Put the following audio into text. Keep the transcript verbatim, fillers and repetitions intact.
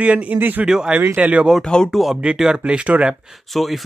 In this video, I will tell you about how to update your Play Store app. So if